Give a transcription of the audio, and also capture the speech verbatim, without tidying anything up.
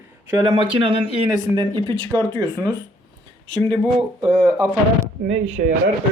Şöyle makinenin iğnesinden ipi çıkartıyorsunuz. Şimdi bu e, aparat ne işe yarar?